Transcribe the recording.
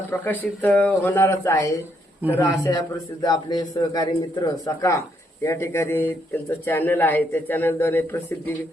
प्रकाशित होणारच आहे. तर अशा या प्रसिद्ध आपले सहकारी मित्र सखा या ठिकाणी त्यांचं चॅनल आहे, त्या चॅनलद्वारे प्रसिद्धी.